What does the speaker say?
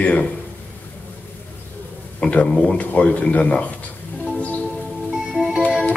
Und der Mond heult in der Nacht.